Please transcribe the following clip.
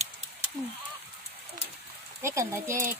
Peb kawm ntawv ces.